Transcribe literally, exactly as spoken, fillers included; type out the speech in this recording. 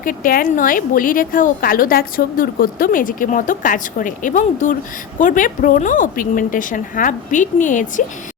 Tan নয়, বলিরেখা ও কালো দাগ ছোপ দূর করতে ম্যাজিকের মতো কাজ করে এবং দূর করবে ব্রণ ও pigmentation. Half bit নিয়েছি।